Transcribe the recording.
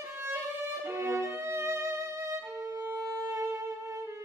(no speech)